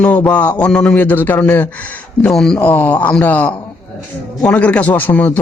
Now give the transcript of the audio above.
বা অন্যান্য মেয়েদের কারণে যেমন আমরা অনেকের কাছে অসম্মানিত।